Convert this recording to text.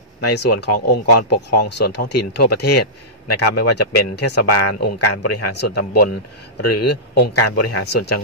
ในส่วนขององค์กรปกครองส่วนท้องถิ่นทั่วประเทศนะครับไม่ว่าจะเป็นเทศบาลองค์การบริหารส่วนตำบล หรือองค์การบริหารส่วนจัง